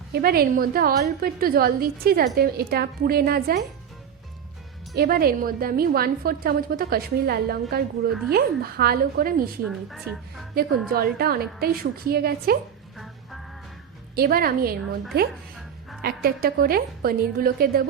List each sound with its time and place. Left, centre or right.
0.1 s a woman's voice: right
4.9 s a woman's voice: right
8.8 s a woman's voice: right
9.6 s a woman's voice: centre
10.5 s a woman's voice: right
14.2 s a woman's voice: right
16.0 s a woman's voice: right